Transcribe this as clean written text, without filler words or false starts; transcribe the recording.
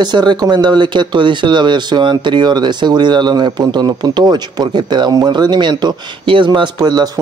Es recomendable que actualices la versión anterior de seguridad a la 9.1.8 porque te da un buen rendimiento y es más, pues las